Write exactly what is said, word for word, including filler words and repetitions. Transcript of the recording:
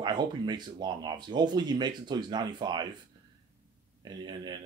I hope he makes it long, obviously. Hopefully he makes it until he's ninety-five. And, and, and,